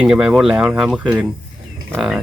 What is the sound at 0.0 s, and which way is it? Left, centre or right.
Speech, centre.